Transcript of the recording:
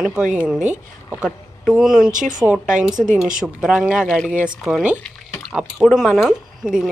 నానిపోయింది. ఒక 2 నుంచి 4 టైమ్స్ దీన్ని శుభ్రంగా కడిగేసుకొని అప్పుడు మనం దీన్ని.